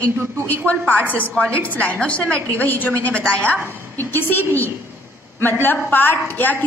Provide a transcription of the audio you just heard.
Into two equal parts is called its line of symmetry. वही जो मैंने बताया कि किसी भी मतलब पार्ट या।